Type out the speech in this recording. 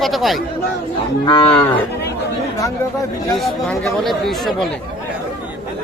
কত কয়? 20 ভাঙ্গে বলে, 20 বলে।